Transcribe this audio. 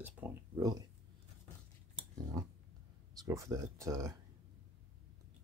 This point, really. You know, let's go for that.